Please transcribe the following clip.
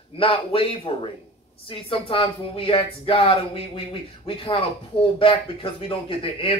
Not wavering. See, sometimes when we ask God and we kind of pull back because we don't get the